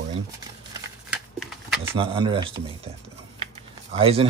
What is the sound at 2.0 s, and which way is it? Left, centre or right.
Speech, centre.